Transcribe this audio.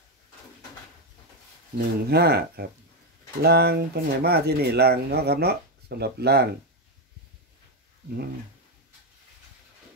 15 ครับ ล่างเพิ่นให้มาที่นี่ล่างเนาะครับเนาะ สำหรับล่าง